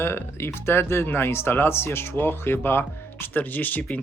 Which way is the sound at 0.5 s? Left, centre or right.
Left.